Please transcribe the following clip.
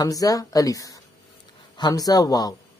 Hamza Alif, Hamza wow.